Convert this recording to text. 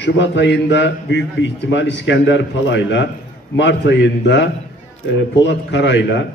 Şubat ayında büyük bir ihtimal İskender Pala'yla, Mart ayında Polat Kara'yla.